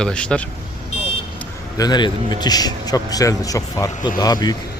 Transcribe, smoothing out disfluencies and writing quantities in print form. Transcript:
Arkadaşlar, döner yedim. Müthiş. Çok güzeldi. Çok farklı. Daha büyük.